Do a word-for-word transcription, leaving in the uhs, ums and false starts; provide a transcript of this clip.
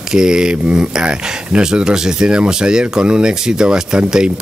Que nosotros estrenamos ayer con un éxito bastante importante.